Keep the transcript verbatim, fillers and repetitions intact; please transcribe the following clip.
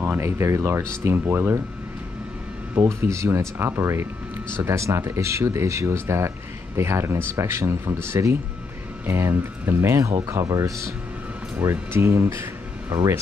On a very large steam boiler. Both these units operate, so that's not the issue. The issue is that they had an inspection from the city and the manhole covers were deemed a risk.